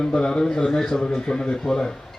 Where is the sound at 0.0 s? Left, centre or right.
Left.